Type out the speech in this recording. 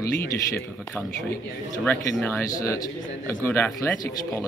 Leadership of a country to recognise that a good athletics policy.